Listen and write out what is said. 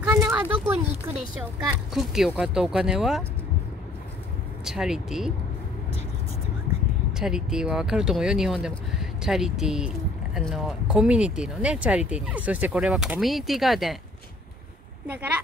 お金はどこに行くでしょうか？クッキーを買ったお金は charity。Charity はわかると思うよ、日本でも。Charity、コミュニティのね、charity に。そして、これは community garden。だから。